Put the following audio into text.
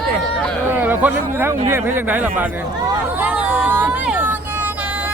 เออแล้วคนอยู่ทางกรุงเทพเฮ็ดจังไดล่ะบาดนี้ โอ้ยงอแงนะ